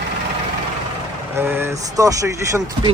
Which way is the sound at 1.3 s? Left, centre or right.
Centre.